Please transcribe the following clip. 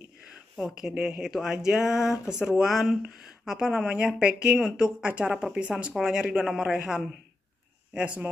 Oke deh, itu aja keseruan apa namanya packing untuk acara perpisahan sekolahnya Ridwan sama Rehan. Ya, semoga.